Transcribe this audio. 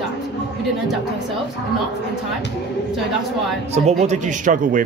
We didn't adapt ourselves enough in time, so that's why. So what did you struggle with?